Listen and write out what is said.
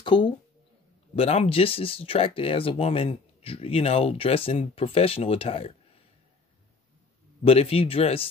Cool. But I'm just as attractive as a woman, you know, dressed in professional attire. But if you dress